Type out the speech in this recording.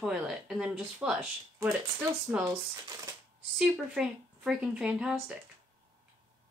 Toilet and then just flush. But it still smells super freaking fantastic.